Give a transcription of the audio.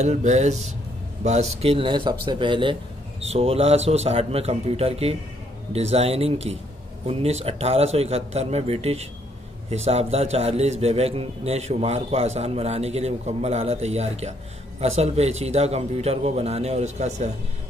Blaze pascal ने सबसे पहले 1660 में कंप्यूटर की डिज़ाइनिंग की। 1871 में ब्रिटिश हिसाबदां चार्ल्स बैबेज ने शुमार को आसान बनाने के लिए मुकम्मल आला तैयार किया। असल पेचीदा कंप्यूटर को बनाने और इसका।